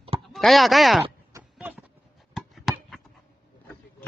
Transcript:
Kaya, kaya.